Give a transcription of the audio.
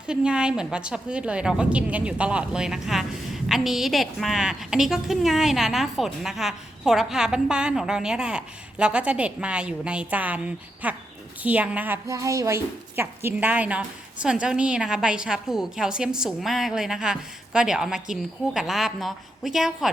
ขึ้นง่ายเหมือนวัชพืชเลย เราก็กินกันอยู่ตลอดเลยนะคะ อันนี้เด็ดมา อันนี้ก็ขึ้นง่ายนะหน้าฝนนะคะ โหระพาบ้านๆของเราเนี่ยแหละ เราก็จะเด็ดมาอยู่ในจานผักเคียงนะคะ เพื่อให้ไว้กัดกินได้เนาะ ส่วนเจ้านี่นะคะ ใบชะพลูแคลเซียมสูงมากเลยนะคะ ก็เดี๋ยวเอามากินคู่กับลาบเนาะวิแก้วขอ